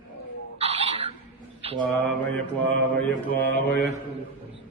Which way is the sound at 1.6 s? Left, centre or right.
Centre.